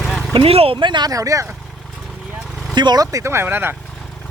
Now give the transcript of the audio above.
มันมีโหลมไหมนาแถวเนี้ย ที่บอกรถติดตรงไหนวันนั้นอ่ะ